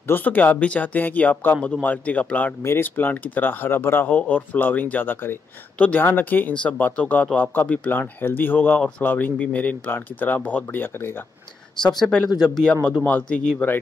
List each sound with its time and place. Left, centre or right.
0.0 s speech: left
12.0 s a man's voice: centre